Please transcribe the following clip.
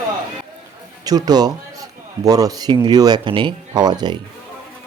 ছোট বড় চিংড়িও এখানে পাওয়া যায়।